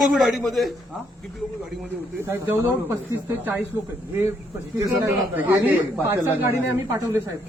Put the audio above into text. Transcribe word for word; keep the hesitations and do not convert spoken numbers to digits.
लोक गाडीमध्ये किती लोक गाडीमध्ये होते? साहेब, जवळजवळ पस्तीस ते चाळीस लोक आहेत. हे पस्तीस आणि पाच गाडीने आम्ही पाठवले साहेब.